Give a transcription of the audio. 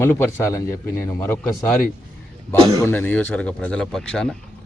అమలుపరచాలని చెప్పి నేను మరొక్కసారి బాల్కొండ నియోజకవర్గ ప్రజల పక్షాన,